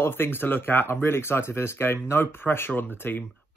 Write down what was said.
Of things to look at. I'm really excited for this game. No pressure on the team.